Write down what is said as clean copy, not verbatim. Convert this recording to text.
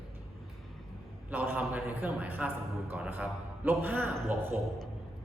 เราทำกันในเครื่องหมายค่าสมบูรณ์ก่อนนะครับลบ5บวก6